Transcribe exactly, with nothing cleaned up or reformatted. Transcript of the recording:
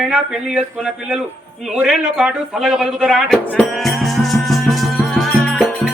అయినా పెళ్లి చేసుకున్న పిల్లలు నూరేళ్ల పాటు చల్లగా బతుకుతారాట.